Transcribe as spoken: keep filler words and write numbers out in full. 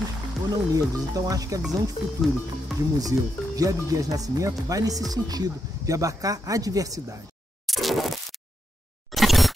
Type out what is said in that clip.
Ou não negros. Então acho que a visão de futuro de museu de Abdias Nascimento vai nesse sentido, de abarcar a diversidade.